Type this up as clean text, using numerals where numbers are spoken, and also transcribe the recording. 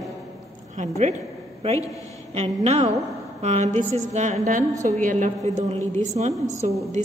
100, right? And now this is done, so we are left with only this one. So this